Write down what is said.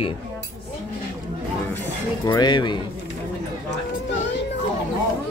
Gravy.